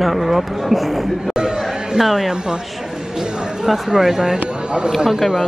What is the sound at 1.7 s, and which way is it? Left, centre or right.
Chatter, centre.